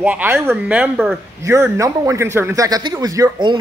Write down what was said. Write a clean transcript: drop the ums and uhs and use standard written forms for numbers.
Well, I remember your number one concern. In fact, I think it was your only